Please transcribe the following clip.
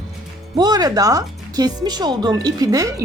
Bu arada kesmiş olduğum ipi de